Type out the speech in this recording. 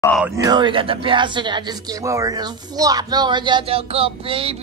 Oh no, you got the bastard that just came over and just flopped over and got that good baby.